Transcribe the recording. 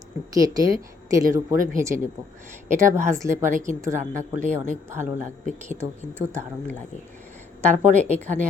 কেটে তেলের উপরে ভেজে নেব। এটা ভাজলে পারে কিন্তু রান্না করলে অনেক ভালো লাগবে, খেতেও কিন্তু দারুণ লাগে। তারপরে এখানে।